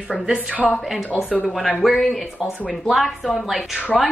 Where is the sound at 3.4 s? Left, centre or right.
Centre.